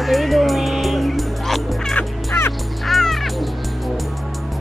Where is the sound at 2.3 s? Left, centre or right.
Left.